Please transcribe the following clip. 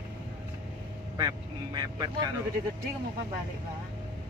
Mepet karo gede-gede kamu apa balik, Pak?